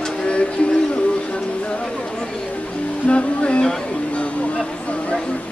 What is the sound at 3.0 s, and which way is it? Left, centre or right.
Music, left.